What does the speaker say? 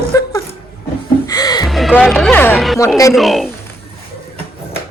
গলাটা না মটকাই দেবো।